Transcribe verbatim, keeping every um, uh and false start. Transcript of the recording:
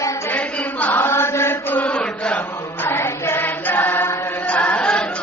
வெகு மாதர் கூட்டமும் அயலார்.